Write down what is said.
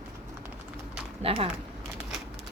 นะคะ